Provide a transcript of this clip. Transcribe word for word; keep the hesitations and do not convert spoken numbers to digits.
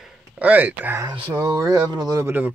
All right, so we're having a little bit of a